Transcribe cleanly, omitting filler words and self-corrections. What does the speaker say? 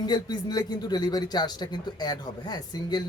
Single piece নিলে কিন্তু delivery চার্জটা কিন্তু অ্যাড হবে। হ্যাঁ, সিঙ্গেল।